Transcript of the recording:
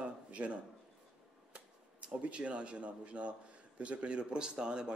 Žena. Obyčejná žena, možná by řekl někdo prostá nebo